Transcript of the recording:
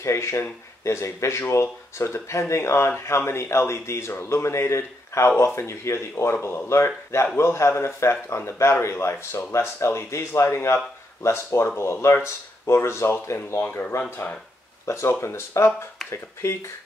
There's a visual, so depending on how many LEDs are illuminated, how often you hear the audible alert, that will have an effect on the battery life. So less LEDs lighting up, less audible alerts will result in longer runtime. Let's open this up, take a peek.